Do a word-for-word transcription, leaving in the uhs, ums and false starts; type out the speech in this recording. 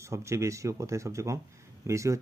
সবচেয়ে বেশি ও কোথায় সবচেয়ে কম? বেশি হচ্ছে।